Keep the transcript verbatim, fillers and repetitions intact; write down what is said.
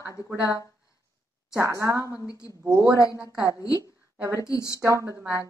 అది కూడా చాలా మందికి బోర్ అయిన కర్రీ, ఎవరికి ఇష్టం ఉండదు. మ్యాక్సిమం.